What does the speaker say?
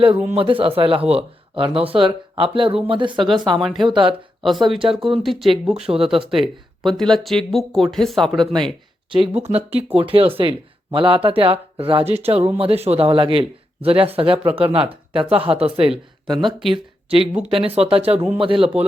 रूममध्येच असायला हवं. अर्णव सर आपल्या रूममध्ये सगळं सामान ठेवतात असं विचार करून ती चेकबुक शोधत असते, पण तिला चेकबुक कोठेच सापडत नाही. चेकबुक नक्की कोठे असेल? मला आता त्या राजेशच्या रूममध्ये शोधावं लागेल. जर या सगळ्या प्रकरणात त्याचा हात असेल तर नक्कीच चेकबुक त्याने स्वतःच्या रूममध्ये लपवलं.